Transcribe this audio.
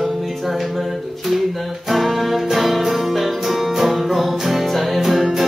ไม่ใจมันต้องคิดหนักแพ้ เป็นตรงตรงใจมันเป็น